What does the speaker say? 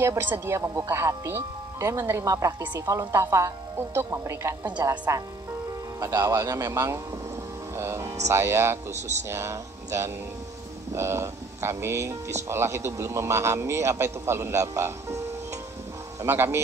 Ia bersedia membuka hati dan menerima praktisi Falun Dafa untuk memberikan penjelasan. Pada awalnya memang saya khususnya dan kami di sekolah itu belum memahami apa itu Falun Dafa. Memang kami